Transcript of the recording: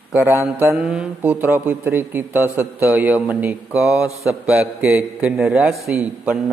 Keranten putra-putri kita sedaya menika sebagai generasi.